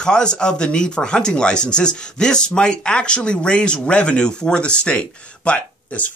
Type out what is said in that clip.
Because of the need for hunting licenses, this might actually raise revenue for the state. But as